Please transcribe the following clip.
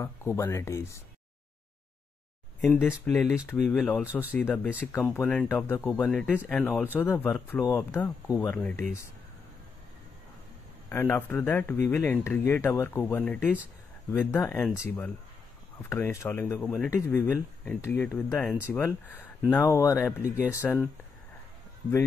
Kubernetes. In this playlist we will also see the basic component of the Kubernetes and also the workflow of the Kubernetes. And after that we will integrate our Kubernetes with the Ansible. After installing the Kubernetes, we will integrate with the Ansible. Now our application will